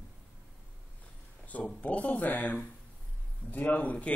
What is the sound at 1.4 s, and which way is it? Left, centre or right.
A man's voice, left.